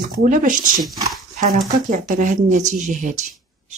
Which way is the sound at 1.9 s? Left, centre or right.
Right.